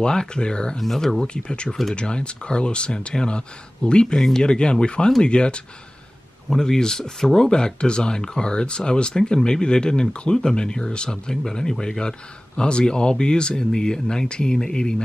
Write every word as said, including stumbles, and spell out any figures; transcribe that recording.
Black there, another rookie pitcher for the Giants, Carlos Santana, leaping yet again. We finally get one of these throwback design cards. I was thinking maybe they didn't include them in here or something, but anyway, you got Ozzie Albies in the nineteen eighty-nine.